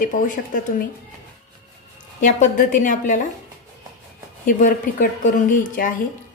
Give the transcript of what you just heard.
ते पाहू शकता तुम्ही. या पद्धतीने आपल्याला ही बर्फी कट करून घ्यायची आहे.